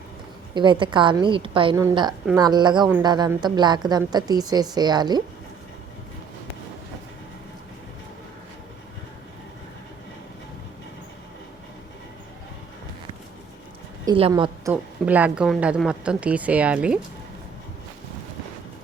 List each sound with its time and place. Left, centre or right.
0.5 s a woman's voice: centre
14.0 s a woman's voice: centre